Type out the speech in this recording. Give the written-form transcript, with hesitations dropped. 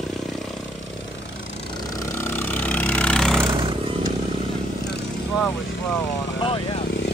Slow with slow on that. Oh yeah.